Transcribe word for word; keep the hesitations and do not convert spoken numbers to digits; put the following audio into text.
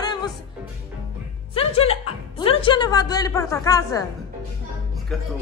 Você... Você não tinha, você não tinha levado ele pra tua casa?